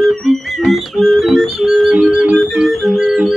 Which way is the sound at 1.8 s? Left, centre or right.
Centre.